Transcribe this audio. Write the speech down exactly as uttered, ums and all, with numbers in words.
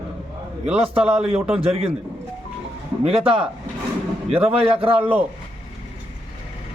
ఇళ్ల స్థలాలు ఇవ్వటం జరిగింది. మిగతా ఇరవై ఎకరాల్లో.